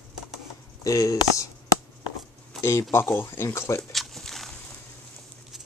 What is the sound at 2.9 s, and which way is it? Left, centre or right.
Speech, left.